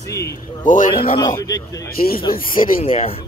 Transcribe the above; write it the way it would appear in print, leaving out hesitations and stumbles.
Well, wait, no. He's been sitting there.